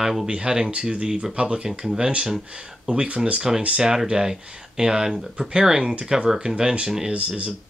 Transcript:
I will be heading to the Republican convention a week from this coming Saturday, and preparing to cover a convention is a